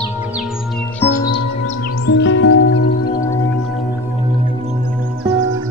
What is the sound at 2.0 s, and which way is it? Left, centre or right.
Music, left.